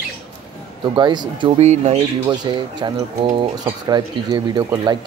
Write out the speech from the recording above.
तो गाइस जो भी नए व्यूवर्स है चैनल को सब्सक्राइब कीजिए, वीडियो को लाइक।